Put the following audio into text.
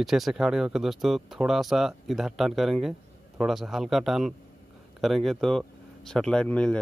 पीछे से खड़े होकर दोस्तों थोड़ा सा इधर टर्न करेंगे, थोड़ा सा हल्का टर्न करेंगे तो सैटेलाइट मिल जाएगा।